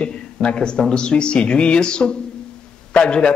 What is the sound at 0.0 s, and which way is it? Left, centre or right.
Speech, left.